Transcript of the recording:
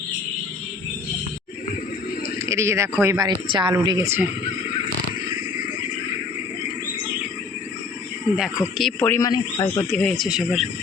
এদিকে দেখো এই বাড়ির চাল উড়ে গেছে। দেখো কি পরিমাণে ক্ষয়ক্ষতি হয়েছে সবার।